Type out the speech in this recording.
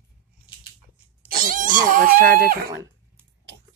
Okay, here, let's try a different one.